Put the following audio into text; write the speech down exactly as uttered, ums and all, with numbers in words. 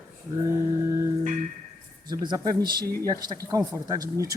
Yy, żeby zapewnić jakiś taki komfort, tak, żeby nie czuć.